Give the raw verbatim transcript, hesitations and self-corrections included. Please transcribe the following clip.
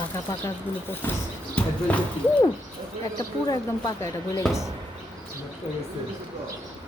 পাকা পাকাগুলো পড়তেছে। একটা পুরো একদম পাকা, এটা গলে গেছে।